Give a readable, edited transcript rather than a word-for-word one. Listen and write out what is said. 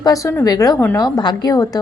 पासून वेगळं होणं भाग्य होतं.